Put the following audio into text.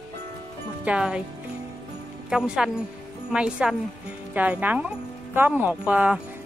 Mặt trời trong xanh, mây xanh, trời nắng, có một.